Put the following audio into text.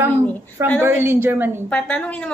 From Berlin, Germany. Patanungin naman.